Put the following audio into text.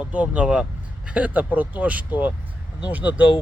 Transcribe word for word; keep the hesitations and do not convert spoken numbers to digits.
Подобного. Это про то, что нужно до.